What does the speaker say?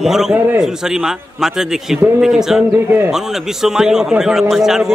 मोरङ सुनसरीमा मात्र देखिन्छ। भनौँ न विश्वमा यो हाम्रो एउटा पहिचान हो।